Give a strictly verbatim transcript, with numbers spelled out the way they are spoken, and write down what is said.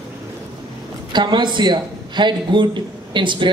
Kamasia had good inspiration.